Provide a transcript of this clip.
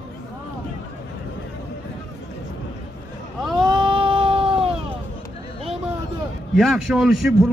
Yaxshi olishib.